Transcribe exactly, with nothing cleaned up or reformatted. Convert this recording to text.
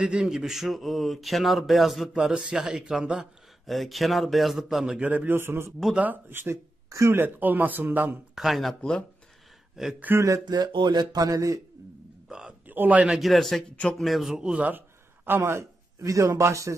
Dediğim gibi şu e, kenar beyazlıkları siyah ekranda e, kenar beyazlıklarını görebiliyorsunuz. Bu da işte Q L E D olmasından kaynaklı. E, Q L E D ile O L E D paneli olayına girersek çok mevzu uzar. Ama videonun